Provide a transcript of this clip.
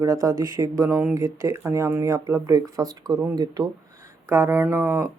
सगळ्यात आधी शेक बनवून घेते आणि आम्ही आपला ब्रेकफास्ट करून घेतो, कारण.